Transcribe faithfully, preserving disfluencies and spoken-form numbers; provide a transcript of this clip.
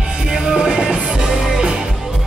Shiver and say.